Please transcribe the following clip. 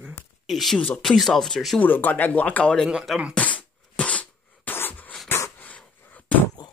If she was a police officer, she would have got that Glock out and got them.